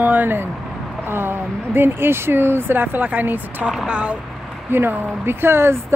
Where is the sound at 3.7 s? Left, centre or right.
Centre.